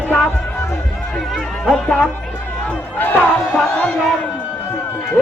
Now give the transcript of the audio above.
จับ จับ ตามสักน้ำลม